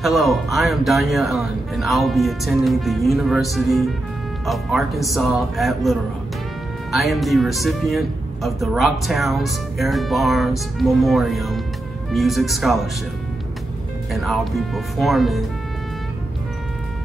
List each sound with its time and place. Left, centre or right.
0.0 s speech: centre
14.1 s speech: centre